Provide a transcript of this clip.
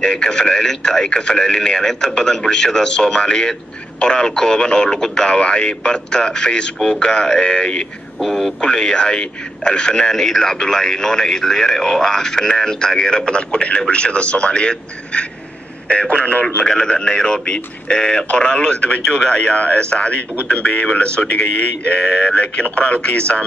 Ka falcelinta ay ka falcelinayaan inta badan bulshada Soomaaliyeed qoraal kooban oo lagu daawacay barta Facebooka uu ku leeyahay alfanaan Iidle Cabdulaahi Nuune Iidleyare, oo ah fanaan taageero badan ku dhexle bulshada Soomaaliyeed kuna nool magaalada Nairobi. Qoraallo isdabajooga ayaa saacadihii ugu dambeeyeyba lasoo dhigayey, laakiin qoraalkii.